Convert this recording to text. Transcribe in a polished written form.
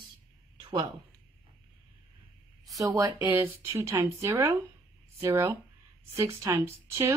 12. So what is 2 times 0? 0. 6 times 2.